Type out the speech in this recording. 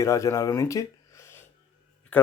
రాజానగరం నుంచి ఇక్కడ.